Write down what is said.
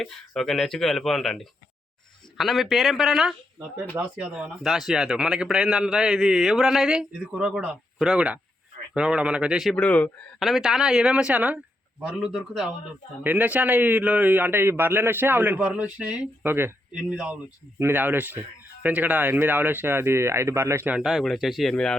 Okay, next వెళ్ళిపోండి. అన్న, మీ పేరేం పేరన్నా? నా పేరు దాస్ యాదవ్ అన్న. దాస్ యాదవ్. మనకి ఇప్పుడు ఏంటంటే ఇది ఏ ఊరన్నా ఇది? ఇది కురగూడ. కురగూడ. కురగూడ. మనకు వచ్చేసి ఇప్పుడు అన్న, మీ తానా ఏమేమి వచ్చాయన్నా? బర్రెలు దొరుకుతాయి, ఆవులు దొరుకుతాయి అన్న. ఎన్ని వచ్చాయన్న ఈ అంటే ఈ బర్రెలు వచ్చాయి, ఆవులు? ఐదు బర్రెలు వచ్చినాయి. ఓకే. ఎనిమిది ఆవులు వచ్చినాయి. ఎనిమిది ఆవులు వచ్చినాయి ఫ్రెండ్స్. ఇక్కడ ఎనిమిది ఆవులు వచ్చాయి, అది ఐదు బర్రెలు వచ్చినాయి అంట. ఇప్పుడు వచ్చేసి ఎనిమిది ఆవులు.